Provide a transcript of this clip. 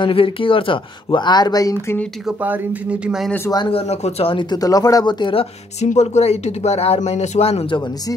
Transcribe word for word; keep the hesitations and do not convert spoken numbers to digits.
भने फेरि के गर्छ? ऊ R by इन्फिनिटीको power infinity minus one गर्न खोज्छ। अनि त्यो त लफडा भयो। त्यो र सिम्पल कुरा e to the power r minus one हुन्छ भनेपछि।